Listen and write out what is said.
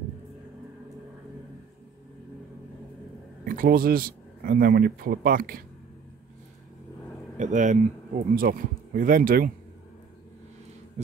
It closes, and then when you pull it back, it then opens up. What you then do is